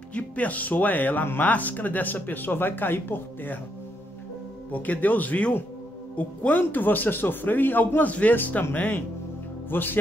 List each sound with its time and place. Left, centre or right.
0.1 s speech: left
4.7 s speech: left